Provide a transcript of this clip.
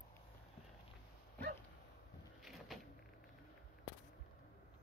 (no speech)